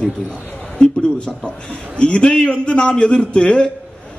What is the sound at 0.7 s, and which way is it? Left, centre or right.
A man's voice, left.